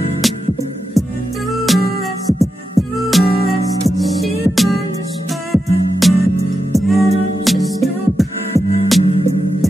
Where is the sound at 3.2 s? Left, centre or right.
Centre.